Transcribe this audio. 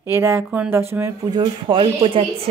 এরা এখন দশমীর পুজোর ফল কোচাচ্ছে।